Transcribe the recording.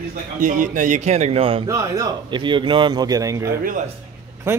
No, you can't ignore him. No, I know. If you ignore him, he'll get angry. I realized.